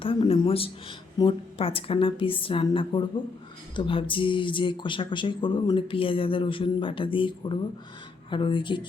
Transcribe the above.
মানে মোট 5খানা পিস রান্না করব। তো ভাবছি যে কষা কষাই করবো, মানে পেঁয়াজ আদা রসুন বাটা দিয়েই করব। আর ওদিকে।